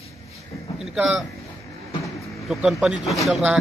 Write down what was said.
इनका जो कंपनी जो चल रहा है।